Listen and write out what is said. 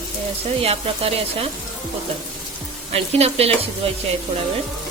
हे असं या प्रकारे अशा होतात. आणखीन आपल्याला शिजवायचे आहे थोडा वेळ.